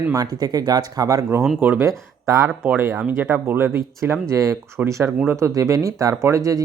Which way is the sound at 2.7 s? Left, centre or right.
Right.